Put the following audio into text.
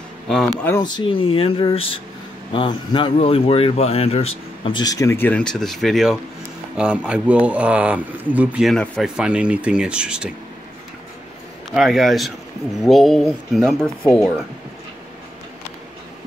I don't see any enders. Not really worried about enders. I'm just going to get into this video. I will loop you in if I find anything interesting. All right, guys, roll number 4.